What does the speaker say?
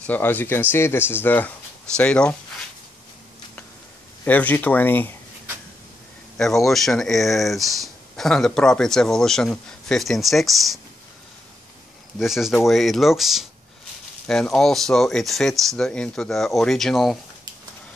So as you can see, this is the Sado FG20 Evolution is the prop, it's Evolution 15.6. This is the way it looks, and also it fits into the original